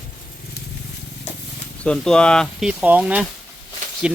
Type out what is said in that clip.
ส่วนตัวที่ท้องนะ กิน